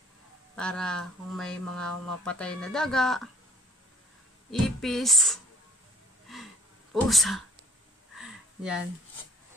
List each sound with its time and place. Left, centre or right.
0.6 s speech: centre
4.5 s speech: centre
6.2 s a sound: centre